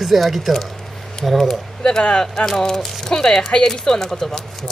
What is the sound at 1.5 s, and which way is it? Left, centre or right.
Speech, centre.